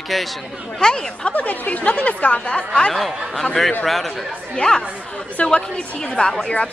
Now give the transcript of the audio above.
Education. Hey, public education, nothing to scoff at. No, I'm very proud of it. Yeah. So what can you tease about what you're up